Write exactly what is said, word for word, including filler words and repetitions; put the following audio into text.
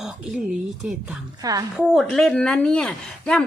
อกอีหลีเจตัง ค่ะ พูดเล่นนะเนี่ยย่ำ